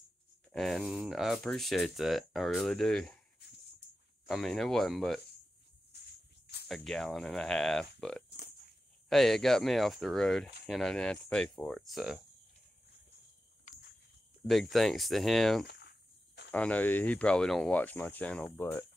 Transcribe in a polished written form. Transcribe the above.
And I appreciate that. I really do. I mean, it wasn't but a gallon and a half, but hey, it got me off the road and I didn't have to pay for it. So big thanks to him. I know he probably don't watch my channel, but